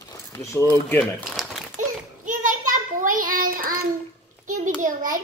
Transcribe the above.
Just a little gimmick. You like that boy and Scooby-Doo, right?